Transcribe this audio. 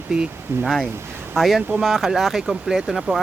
29. Ayan po mga kalaki, kompleto na po.